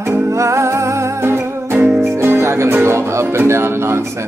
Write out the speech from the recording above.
It's not gonna do all the up and down and nonsense.